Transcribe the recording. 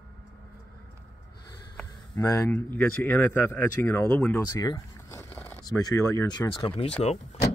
And then you got your anti-theft etching in all the windows here. So make sure you let your insurance companies know.